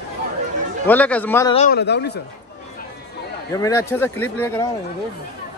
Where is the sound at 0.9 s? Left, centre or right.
Centre.